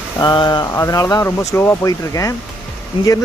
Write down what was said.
அதனால தான் ரொம்ப ஸ்லோவாக போயிட்டுருக்கேன். இங்கேருந்து.